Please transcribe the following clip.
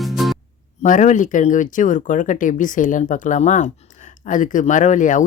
மரவள்ளி கிழங்கு வச்சு ஒரு கொழுக்கட்டை எப்படி செய்யலான்னு பார்க்கலாமா? அதுக்கு மரவள்ளி.